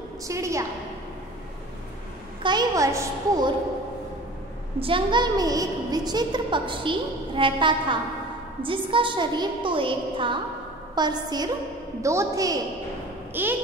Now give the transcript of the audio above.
चिड़िया। कई वर्ष पूर्व जंगल में एक विचित्र पक्षी रहता था, जिसका शरीर तो एक था पर सिर दो थे। एक।